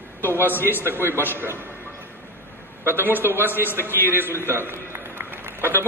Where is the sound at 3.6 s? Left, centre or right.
Left.